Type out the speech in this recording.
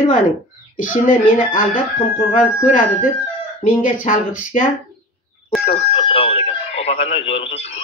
Ishini meni aldab Qumqo'rg'on ko'radi deb menga chalg'itishga. Assalomu alaykum. Opa, qanday, zo'rmisiz?